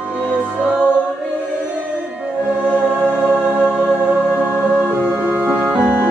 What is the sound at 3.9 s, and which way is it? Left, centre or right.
Music, centre.